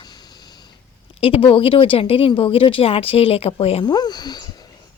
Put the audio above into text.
ఇది భోగి రోజు అండి. నేను భోగి రోజు యాడ్ చేయలేకపోయాము.